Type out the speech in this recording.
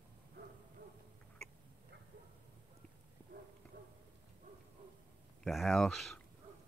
The house.